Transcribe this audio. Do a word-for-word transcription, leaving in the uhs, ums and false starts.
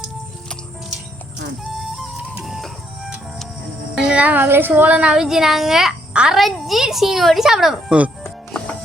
மகளே, சோளம் அவிச்சு நாங்கள் அரைச்சி சீனி ஓடி சாப்பிட போறோம்.